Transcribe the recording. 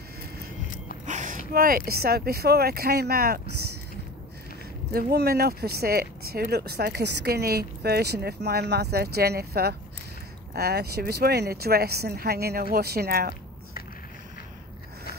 Right, so before I came out, the woman opposite, who looks like a skinny version of my mother, Jennifer, she was wearing a dress and hanging her washing out.